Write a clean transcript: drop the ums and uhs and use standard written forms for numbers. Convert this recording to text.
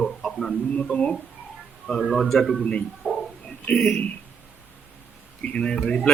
আপনার ন্যূনতম লজ্জাটুকু নেই। এখানে রিপ্লাই।